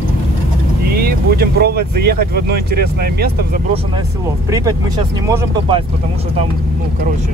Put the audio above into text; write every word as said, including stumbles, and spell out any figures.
И будем пробовать заехать в одно интересное место, в заброшенное село. В Припять мы сейчас не можем попасть, потому что там, ну, короче,